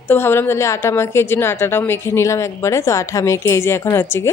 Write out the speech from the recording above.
তো ভাবলাম তাহলে আটা মাখিয়ে জন্য আটাটাও মেখে নিলাম একবারে। তো আটা মেখে এই যে এখন হচ্ছে গিয়ে।